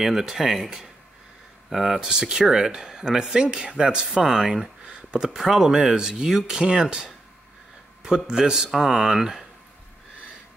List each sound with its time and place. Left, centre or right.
0.0 s speech: centre